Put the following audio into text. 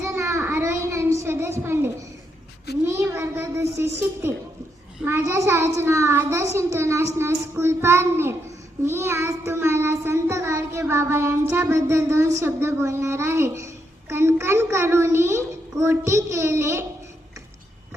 माझं नाव आरोही ज्ञानेश्वर देशपांडे. मी वर्ग दुसरी शिकते. माझ्या शाळेचे नाव आदर्श इंटरनॅशनल स्कूल, पारनेर. मी आज तुम्हाला संत गाडगे बाबा यांच्याबद्दल दोन शब्द बोलणार आहे. कणकण करुणी कोटी केले.